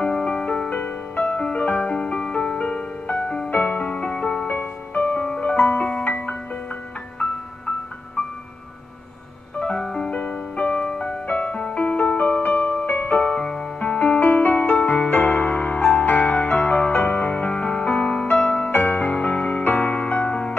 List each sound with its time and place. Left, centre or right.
0.0 s music: left
5.6 s music: left
9.6 s music: left
13.8 s music: left
18.7 s music: left
19.6 s music: left
20.2 s music: left